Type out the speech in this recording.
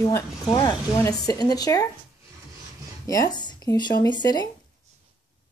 You want, Cora, do you want to sit in the chair? Yes? Can you show me sitting?